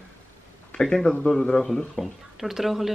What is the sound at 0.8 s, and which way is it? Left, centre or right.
Speech, centre.